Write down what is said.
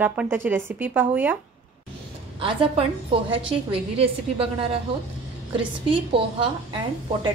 आपण त्याची रेसिपी पाहूया. आज आपण पोह्याची एक वेगळी रेसिपी बघणार आहोत, crispy poha and potato.